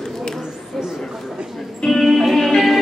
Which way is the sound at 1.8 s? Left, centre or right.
Centre.